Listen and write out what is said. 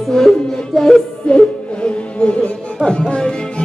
Sueño ya se acabó.